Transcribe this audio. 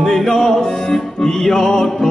Nos i.